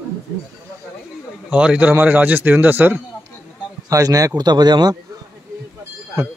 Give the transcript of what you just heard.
और इधर हमारे राजेश देवेंद्र सर आज नया कुर्ता पजामा।